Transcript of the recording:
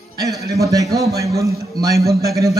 Ay, nakalimot ko, may buntag kaniyong.